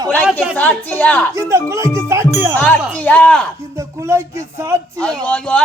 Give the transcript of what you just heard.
குலைக்கு சாட்சியா? இந்த குலைக்கு சாட்சியா? சாட்சியா? இந்த குலைக்கு சாட்சியா? ஐயோ ஐயோ.